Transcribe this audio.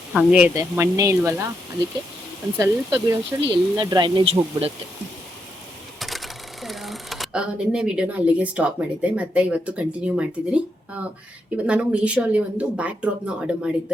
ಹಾಗೆ ಇದೆ, ಮಣ್ಣೇ ಇಲ್ವಲ್ಲ, ಅದಕ್ಕೆ ಒಂದು ಸ್ವಲ್ಪ ಬೀಳೋಷ್ಟರಲ್ಲಿ ಎಲ್ಲ ಡ್ರೈನೇಜ್ ಹೋಗ್ಬಿಡುತ್ತೆ. ನಿನ್ನೆ ವಿಡಿಯೋನ ಅಲ್ಲಿಗೆ ಸ್ಟಾಪ್ ಮಾಡಿದ್ದೆ, ಮತ್ತೆ ಇವತ್ತು ಕಂಟಿನ್ಯೂ ಮಾಡ್ತಿದ್ದೀನಿ. ಇವತ್ತು ನಾನು ಮೀಶೋ ಅಲ್ಲಿ ಒಂದು ಬ್ಯಾಕ್ ಡ್ರಾಪ್ನ ಆರ್ಡರ್ ಮಾಡಿದ್ದೆ.